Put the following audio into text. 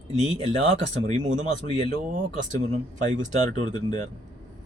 നീ എല്ലാ കസ്റ്റമറും ഈ 3 മാസത്തിനുള്ളിൽ എല്ലാ കസ്റ്റമറിനും 5 സ്റ്റാർ ഇട്ട് കൊടുത്തിട്ടുണ്ട് കാരണം.